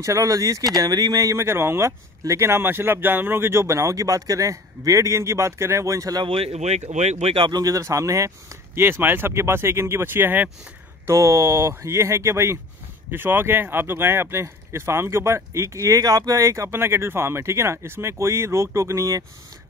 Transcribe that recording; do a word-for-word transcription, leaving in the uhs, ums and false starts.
इंशाअल्लाह अज़ीज़ की जनवरी में ये मैं करवाऊँगा। लेकिन आप माशाअल्लाह आप जानवरों के जो बनाव की बात कर रहे हैं, वेट गेन की बात कर रहे हैं, वो इंशाअल्लाह वो वो एक वो एक वो एक आप लोगों के इधर सामने है। ये इस्माइल साहब के पास एक इनकी बच्चियाँ है। तो ये है कि भाई जो शौक़ है आप लोग आएँ अपने इस फार्म के ऊपर। एक ये एक आपका एक अपना कैटल फार्म है, ठीक है ना, इसमें कोई रोक टोक नहीं है।